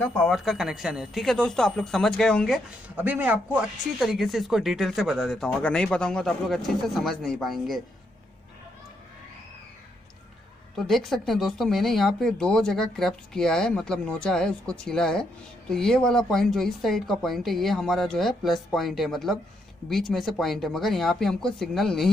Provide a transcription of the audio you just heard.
Power का connection है। ठीक है दोस्तों, आप लोग समझ गए होंगे। अभी मैं आपको अच्छी तरीके से इसको डिटेल से बता देता हूँ, अगर नहीं बताऊंगा तो आप लोग अच्छे से समझ नहीं पाएंगे। तो देख सकते हैं दोस्तों, मैंने यहाँ पे दो जगह क्रैप्स किया है, मतलब नोचा है, उसको छीला है। तो ये वाला पॉइंट जो इस साइड का पॉइंट है, ये हमारा जो है प्लस पॉइंट है, मतलब बीच में से पॉइंट है, मगर यहाँ पे हमको सिग्नल नहीं।